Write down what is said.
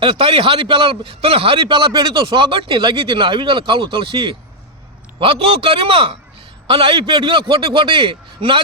એટલે તારી હારી પેલા, તને હારી પેલા પેઢી તો સ્વાગતની લાગી હતી ને આવી જાય ને કાળું તલસી વાતું કરીમાં અને આવી પેઢીઓ ખોટી ખોટી ના.